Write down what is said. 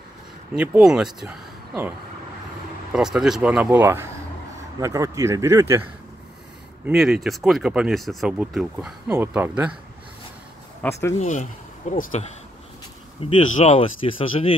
Не полностью, ну, просто лишь бы она была. Накрутили. Берете, меряете, сколько поместится в бутылку. Ну, вот так, да? Остальное просто без жалости и сожаления.